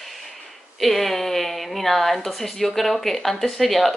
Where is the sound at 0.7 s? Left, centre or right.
Centre.